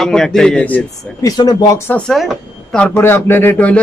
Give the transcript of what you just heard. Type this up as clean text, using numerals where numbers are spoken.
দিয়ে দিয়েছে। পিছনে বক্স আছে। তারপরে আপনার এটা হইলো।